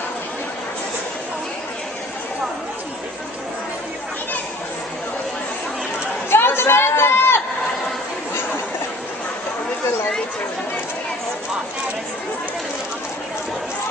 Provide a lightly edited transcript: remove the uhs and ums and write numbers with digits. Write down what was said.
Go, Samantha!